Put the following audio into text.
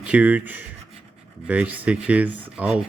2 3 5 8 6.